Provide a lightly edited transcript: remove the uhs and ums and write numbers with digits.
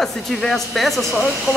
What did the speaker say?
Se tiver as peças, só colocar.